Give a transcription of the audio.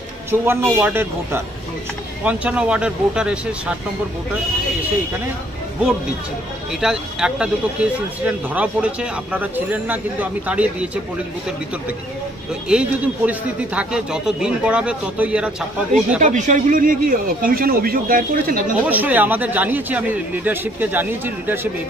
54 ওয়ার্ডের ভোটার, 55 ওয়ার্ডের ভোটার এসে, 60 নম্বর ভোটার এসে এখানে ভোট দিচ্ছে। এটা একটা দুটো কেস ইনসিডেন্ট ধরা পড়েছে, আপনারা ছিলেন না, কিন্তু আমি তাড়িয়ে দিয়েছি পোলিং বুথের ভিতর থেকে। তো এই যদি পরিস্থিতি থাকে, যত দিন গড়াবে ততই এরা ছাপ্পা ভোট। এই গোটা বিষয়গুলো নিয়ে কি কমিশনে অভিযোগ দায়ের করেছেন আপনাদের? অবশ্যই আমাদের জানিয়েছি, আমি লিডারশিপকে জানিয়েছি, লিডারশিপ।